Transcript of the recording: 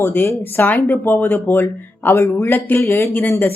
போது சாய்ந்து போவது போல் அவள் உள்ளத்தில் எழுந்திருந்த.